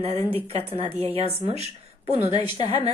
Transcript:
Dikkatine diye yazmış. Bunu da işte hemen.